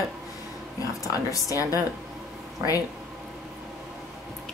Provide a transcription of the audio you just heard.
You have to understand it, right?